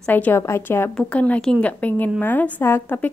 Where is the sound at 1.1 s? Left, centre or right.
Left.